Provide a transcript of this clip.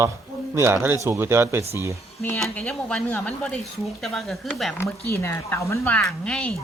เนื้อถ้าได้สุกอยู่แต่มันเป็นสี แม่นก็ยังบอกว่าเนื้อมันบ่ได้สุกแต่ว่าก็คือแบบเมื่อกี้น่ะเตามันว่างไง